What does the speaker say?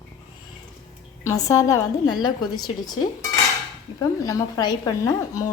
மசாலா வந்து நல்லா கொதிச்சிடுச்சு. இப்போ நம்ம ஃப்ரை பண்ண